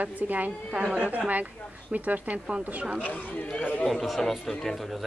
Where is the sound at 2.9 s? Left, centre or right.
Left.